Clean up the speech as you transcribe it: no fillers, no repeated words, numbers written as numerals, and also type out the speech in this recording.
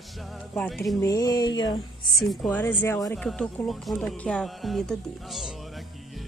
4:30, 5 horas é a hora que eu tô colocando aqui a comida deles.